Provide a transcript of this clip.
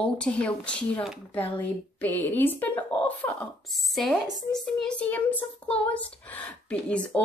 All to help cheer up Billy Bear. He's been awful upset since the museums have closed, but he's